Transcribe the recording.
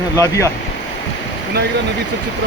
लादी आहे. पुन्हा एकदा नदीचं चित्र.